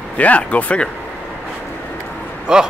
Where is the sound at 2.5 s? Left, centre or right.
Centre.